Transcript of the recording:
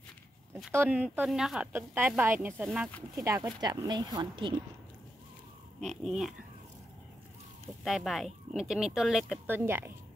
ต้นเนี่ยค่ะต้นใต้ใบเนี่ยส่วนมากธิดาก็จะไม่ถอนทิ้ง เนี่ยอย่างเงี้ย ปลูกใต้ใบมันจะมีต้นเล็กกับต้นใหญ่